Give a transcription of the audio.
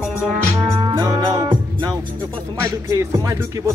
Um domínio. Não, não, não, eu faço mais do que isso, mais do que você.